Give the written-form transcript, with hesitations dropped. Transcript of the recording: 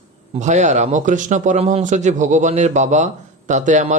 ভায়া রামকৃষ্ণ পরমহংস যে ভগবানের বাবা, তাতে আমার